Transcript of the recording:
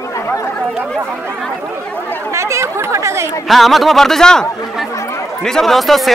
हाँ अम्मा तुम्हारा बढ़ते जा नहीं सब दोस्तों।